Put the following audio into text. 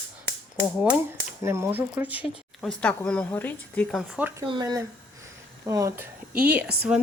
Огонь не можу включити. Ось так воно горить. Дві конфорки у мене. От. І свинина.